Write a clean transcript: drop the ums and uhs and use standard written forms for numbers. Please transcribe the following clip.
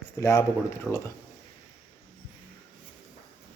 Slab കൊടുത്തിട്ടുള്ളത്.